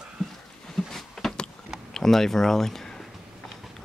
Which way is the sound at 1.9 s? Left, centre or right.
Centre.